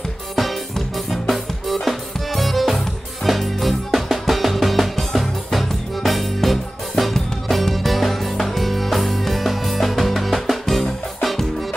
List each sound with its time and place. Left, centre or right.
0.7 s music: centre